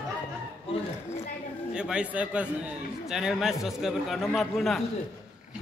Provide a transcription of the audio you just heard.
ये भाई साहब का चैनल में सब्सक्राइब करना मत भूलना।